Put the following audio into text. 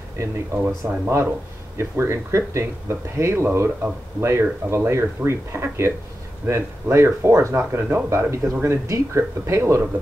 in the OSI model. If we're encrypting the payload of a layer 3 packet, then layer 4 is not going to know about it because we're going to decrypt the payload of the